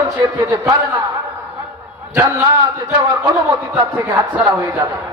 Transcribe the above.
সে পেতে পারে না। জান্নাতে যাওয়ার অনুমতি তার থেকে হাতছাড়া হয়ে যাবে।